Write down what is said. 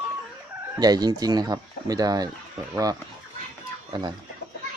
ใหญ่จริง ๆ นะครับ ไม่ได้แบบว่า อะไร